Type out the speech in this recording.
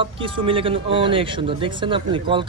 কিছু মিলে কিন্তু অনেক সুন্দর। দেখছেন আপনি।